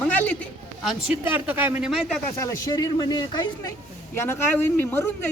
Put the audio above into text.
मग आले ते. आणि सिद्धार्थ काय म्हणे माहिती आहे का, साला शरीर म्हणे काहीच नाही, यानं काय होईल, मी मरून जाईन.